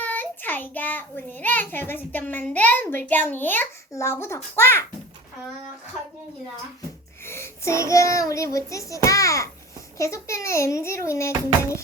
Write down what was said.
저희가 오늘은 저희가 직접 만든 물병이 러브덕과 바나나 컵입니다. 지금 우리 모찌 씨가 계속되는 MG로 인해 굉장히.